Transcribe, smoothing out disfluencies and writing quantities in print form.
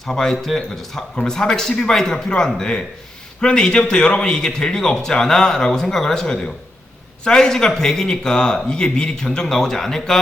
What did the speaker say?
4바이트, 그죠? 그러면 412바이트가 필요한데, 그런데 이제부터 여러분이 이게 될 리가 없지 않아? 라고 생각을 하셔야 돼요. 사이즈가 100이니까 이게 미리 견적 나오지 않을까?